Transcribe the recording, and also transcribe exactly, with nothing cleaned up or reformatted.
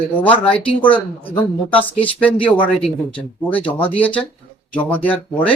Over writing করে এবং মোটা স্কেচ পেন দিয়ে ওভার রাইটিং করেছেন, করে জমা দিয়েছেন। জমা দেওয়ার পরে।